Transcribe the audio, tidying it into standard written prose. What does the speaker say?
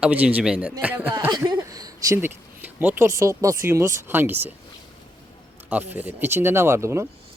Bu cimcimeyle. Merhaba. Şimdi motor soğutma suyumuz hangisi? Aferin. İçinde ne vardı bunun?